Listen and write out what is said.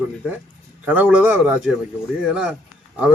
சொல்லிட்டேன், கனவுல தான் அவர் ஆட்சி அமைக்க முடியும். ஏன்னா அவர்